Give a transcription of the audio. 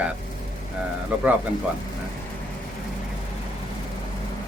าศ รอบๆกันก่อนนะ